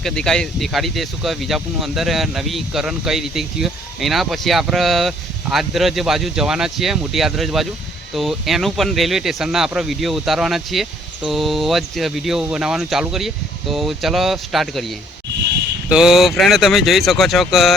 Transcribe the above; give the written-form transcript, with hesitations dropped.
કે દેખાડી દઈશું કે વિજાપુરનું અંદર નવીકરણ કઈ રીતે થયું. એના પછી આપણે આદરજ બાજુ જવાના છીએ, મોટી આદરજ બાજુ. તો એનું પણ રેલવે સ્ટેશનના આપણે વિડીયો ઉતારવાના છીએ. તો જ વિડીયો બનાવવાનું ચાલુ કરીએ. તો ચલો સ્ટાર્ટ કરીએ. તો ફ્રેન્ડ, તમે જોઈ શકો છો કે.